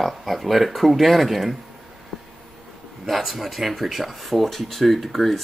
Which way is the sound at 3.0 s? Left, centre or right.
Centre.